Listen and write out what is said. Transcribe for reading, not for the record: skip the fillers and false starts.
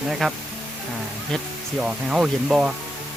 นะครับ เห็ดสิออกให้เฮาเห็นบ่